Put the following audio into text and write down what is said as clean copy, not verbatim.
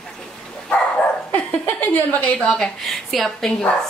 Jangan pakai itu, oke. Siap, thank you.